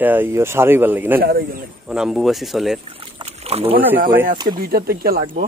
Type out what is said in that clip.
ইয়ে সার অইবার লাগি না? সার অইবার লাগি। এখন আম্বুবাচি চলের। আম্বুবাচির পরে মানে আজকে 2টার থেকে লাগবো।